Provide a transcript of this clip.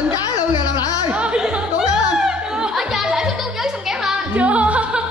Cái luôn rồi, làm lại ơi. Cố gắng lên. Ở trên để xuống dưới xong kéo lên. Chưa.